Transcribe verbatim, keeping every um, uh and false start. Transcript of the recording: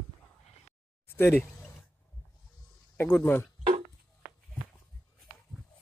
Steady. A good man.